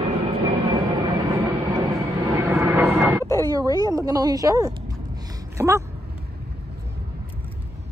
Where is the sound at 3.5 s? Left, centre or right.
Centre.